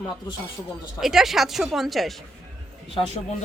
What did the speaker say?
মাত্র 750 টাকা। এটা 750। 750।